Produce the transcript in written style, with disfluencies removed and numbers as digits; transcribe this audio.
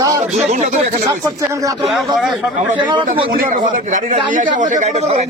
2 ঘন্টা ধরে এখানে রয়েছি। আমরা 2 ঘন্টা ধরে উনি আমাদের গাড়িটা নিয়ে এসে আমাদের গাড়িটা সরাই।